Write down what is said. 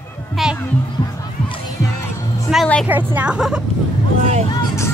Hey. My leg hurts now. Why?